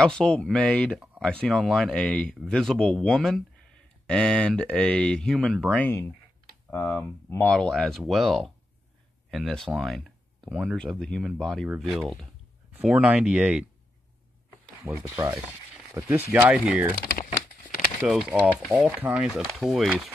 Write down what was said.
Also made, I seen online, a visible woman and a human brain model as well in this line. The Wonders of the Human Body Revealed. $4.98 was the price. But this guide here shows off all kinds of toys.